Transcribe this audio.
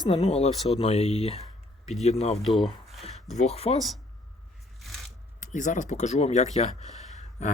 Ну, але все одно я її під'єднав до двох фаз. І зараз покажу вам, як я.